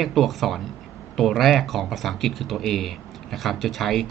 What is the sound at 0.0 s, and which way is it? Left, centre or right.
Speech, centre.